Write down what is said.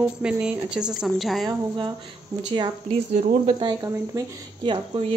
Hope मैंने अच्छे से समझाया होगा। मुझे आप प्लीज़ ज़रूर बताएं कमेंट में कि आपको ये।